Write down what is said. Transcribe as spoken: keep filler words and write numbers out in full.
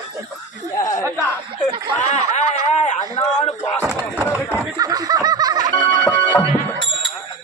அக்கா, ஏய், ஏய், அண்ணானு பாசம்.